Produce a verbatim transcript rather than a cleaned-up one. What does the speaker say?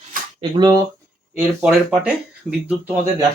এগুলো এর পরের পার্টে বিদ্যুৎ তোমাদের।